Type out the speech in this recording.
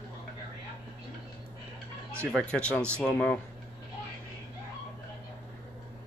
See if I catch it on slow-mo.